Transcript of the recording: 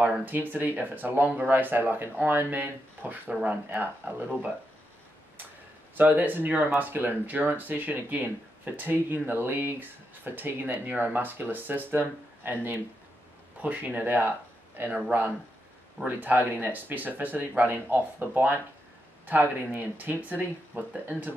Intensity. If it's a longer race, say like an Ironman, push the run out a little bit. So that's a neuromuscular endurance session. Again, fatiguing the legs, fatiguing that neuromuscular system, and then pushing it out in a run. Really targeting that specificity, running off the bike, targeting the intensity with the interval.